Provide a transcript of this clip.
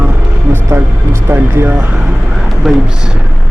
Nostalgia vibes.